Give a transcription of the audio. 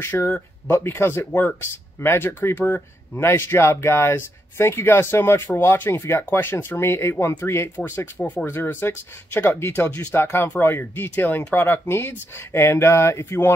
Sure, but because it works. Magic Creeper, nice job, guys. Thank you guys so much for watching. If you got questions for me, 813-846-4406. Check out detailjuice.com for all your detailing product needs. And if you want